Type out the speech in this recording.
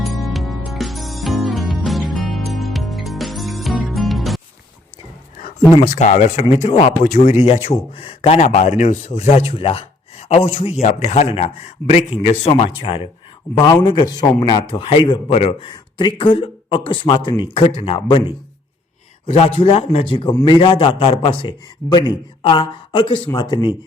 નમસ્કાર દર્શક મિત્રો, આપ જોઈ રહ્યા છો કાનાબાર ન્યૂઝ રાજુલા. આવો જોઈએ આપણે હાલના બ્રેકિંગ સમાચાર. ભાવનગર સોમનાથ હાઈવે પર ત્રિકલ અકસ્માતની ઘટના બની. રાજુલા નજીક મીરા દાતાર પાસે બની આ અકસ્માતની.